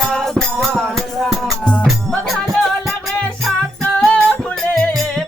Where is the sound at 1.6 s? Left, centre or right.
Centre.